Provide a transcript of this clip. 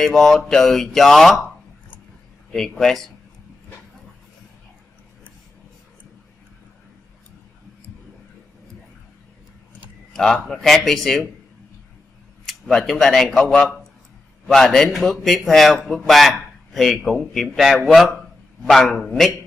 Table trừ cho request. Đó, nó khác tí xíu. Và chúng ta đang có work. Và đến bước tiếp theo, bước 3 thì cũng kiểm tra work bằng nick.